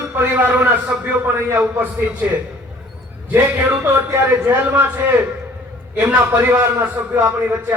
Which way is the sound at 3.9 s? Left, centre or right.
Right.